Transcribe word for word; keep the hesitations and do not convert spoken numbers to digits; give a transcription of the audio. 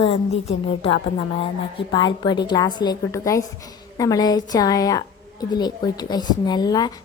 വെന്തിട്ടുണ്ട് കേട്ടോ. അപ്പം നമ്മൾ എന്താക്കി പാൽപ്പൊടി ഗ്ലാസ്സിലേക്ക് ഇട്ടു ഗൈസ്. നമ്മൾ ചായ ഇതിലേക്ക് ഒഴിച്ചു ഗൈസ്. നല്ല.